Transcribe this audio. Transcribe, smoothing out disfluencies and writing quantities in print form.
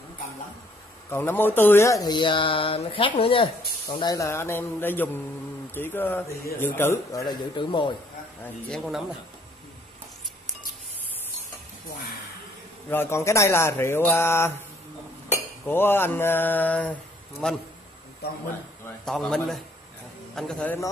Còn nấm mối tươi á thì nó khác nữa nha. Còn đây là anh em đây dùng chỉ có dự trữ, gọi là dự trữ mồi. Đây, chén con nấm này. Rồi còn cái đây là rượu của anh Minh. Toàn Minh đây. Anh có thể nói.